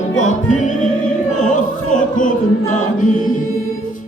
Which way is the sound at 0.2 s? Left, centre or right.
Left.